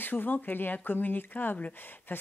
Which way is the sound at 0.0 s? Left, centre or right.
Left.